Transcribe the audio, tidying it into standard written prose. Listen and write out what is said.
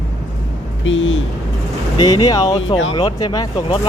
D D นี่เอาส่งรถใช่ไหมส่งรถ